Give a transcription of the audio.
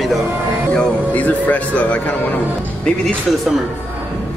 Though. Yo, these are fresh though. I kind of want them. Maybe these for the summer.